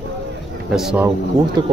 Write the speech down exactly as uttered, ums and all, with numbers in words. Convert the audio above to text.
Pessoal, curta.